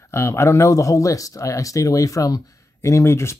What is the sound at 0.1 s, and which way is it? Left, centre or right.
Speech, left.